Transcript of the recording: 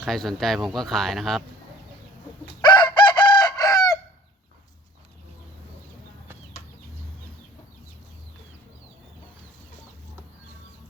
ใครสนใจผมก็ขายนะครับ